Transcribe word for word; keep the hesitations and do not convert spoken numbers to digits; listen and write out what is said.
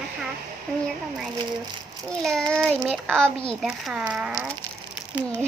นะคะวันนี้เรามารีวิวนี่เลยเม็ดออบีดนะคะ นี่